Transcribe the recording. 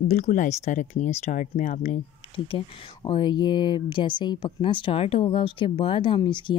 बिल्कुल आहिस्ता रखनी है स्टार्ट में आपने, ठीक है। और ये जैसे ही पकना स्टार्ट होगा उसके बाद हम इसकी।